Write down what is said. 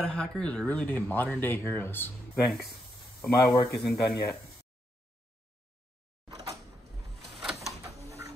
Hackers are really the modern day heroes. Thanks, but my work isn't done yet.